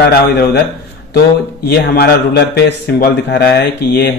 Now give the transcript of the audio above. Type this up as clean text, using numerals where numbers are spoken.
रहा हो इधर उधर, तो ये हमारा रूलर पे सिंबल दिखा रहा है कि ये।